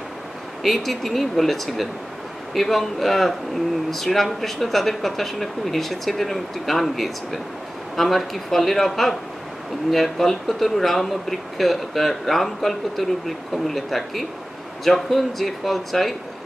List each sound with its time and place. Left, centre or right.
0.7 s speech: centre